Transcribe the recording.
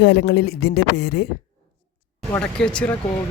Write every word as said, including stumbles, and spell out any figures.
കാലങ്ങളിൽ ഇതിന്റെ പേര് വടക്കേച്ചിറ കോവിൽ.